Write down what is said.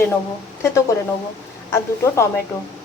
নেবো, থেতো করে নেবো। আর দুটো টমেটো।